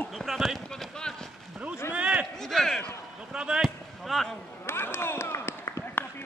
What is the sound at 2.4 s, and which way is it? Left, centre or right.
Speech, centre.